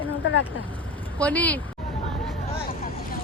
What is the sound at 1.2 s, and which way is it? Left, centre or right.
Speech, centre.